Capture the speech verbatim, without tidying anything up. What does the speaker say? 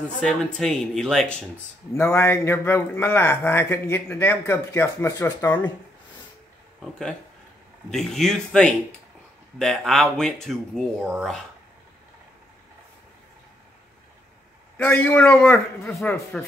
seventeen elections. No, I ain't never voted in my life. I couldn't get in the damn Cub Scouts, much less the Army. Okay. Do you think that I went to war? No, you went over for, for, for